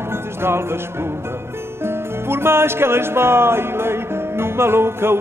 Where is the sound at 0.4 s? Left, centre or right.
Right.